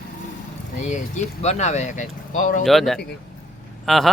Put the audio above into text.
એ chips બનાવે છે કઈક. જોરદાર. આહા.